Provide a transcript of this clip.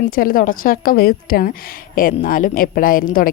വെച്ചാൽ തുടച്ചൊക്കെ വേസ്റ്റാണ്. എന്നാലും എപ്പോഴായാലും.